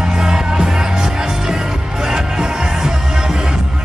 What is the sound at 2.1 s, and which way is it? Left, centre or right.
Music, centre.